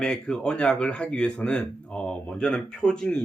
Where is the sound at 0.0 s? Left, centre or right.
Centre.